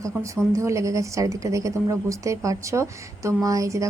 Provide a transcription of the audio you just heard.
এখন সন্ধেও লেগে গেছে, চারিদিকটা দেখে তোমরা বুঝতেই পারছো। তো মা এই যে।